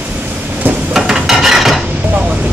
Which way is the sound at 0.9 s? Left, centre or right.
Centre.